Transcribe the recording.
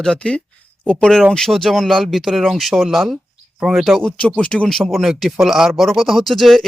প্রজাতি। উপরের অংশ যেমন লাল, ভিতরের অংশ লাল, এবং এটা উচ্চ পুষ্টিগুণ সম্পন্ন একটি ফল। আর বড় কথা হচ্ছে যে